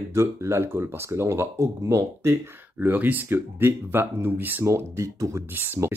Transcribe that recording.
De l'alcool, parce que là, on va augmenter le risque d'évanouissement, d'étourdissement.